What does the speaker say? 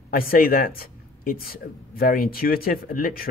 I say that it's very intuitive.